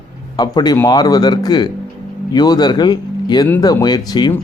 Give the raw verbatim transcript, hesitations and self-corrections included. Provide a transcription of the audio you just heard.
அப்படி மாறுவதற்கு யூதர்கள் எந்த முயற்சியும்.